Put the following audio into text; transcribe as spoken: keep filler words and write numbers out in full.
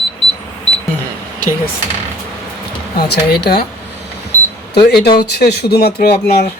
ঠিক আছে। আচ্ছা, এটা তো এটা হচ্ছে শুধুমাত্র আপনার।